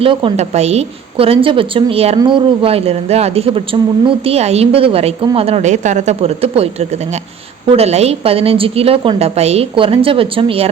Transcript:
Kilo கொண்ட by குறைஞ்சபட்சம் 200 ரூபாயிலிருந்து அதிகபட்சம் 350 வரைக்கும் அதனுடைய தரத்தை பொறுத்து போயிட்டுருக்குதுங்க. புடலை 15 கிலோ கொண்ட பை குறைஞ்சபட்சம்.